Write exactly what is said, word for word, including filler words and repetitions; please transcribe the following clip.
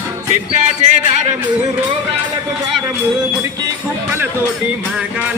చెత్త చేదారము రోగాలకు ద్వారము, మురికి కుప్పలతోటి మా.